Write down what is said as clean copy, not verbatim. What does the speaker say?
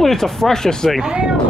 It's the freshest thing.